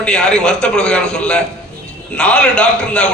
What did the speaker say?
யாரையும் வருத்தப்படுறதுக்கான சொல்ல, 4 டாக்டர் இருந்தா.